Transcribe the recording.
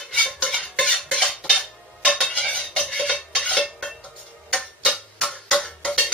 (no speech)